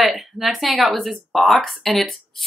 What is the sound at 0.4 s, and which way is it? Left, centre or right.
A woman's voice, centre.